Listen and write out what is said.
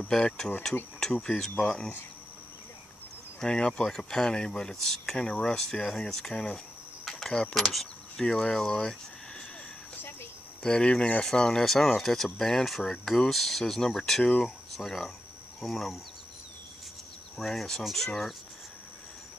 Back to a two-piece button. Rang up like a penny, but it's kind of rusty. I think it's kind of copper steel alloy. That evening I found this. I don't know if that's a band for a goose. It says number 2. It's like a aluminum ring of some sort.